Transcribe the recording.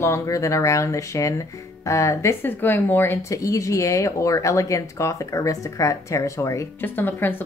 Longer than around the shin. This is going more into EGA or elegant gothic aristocrat territory, just on the principle.